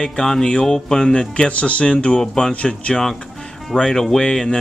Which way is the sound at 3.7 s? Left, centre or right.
Centre.